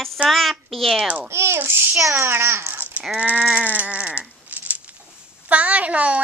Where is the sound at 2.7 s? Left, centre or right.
Right.